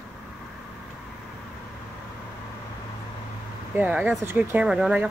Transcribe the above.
Yeah, I got such a good camera, don't I?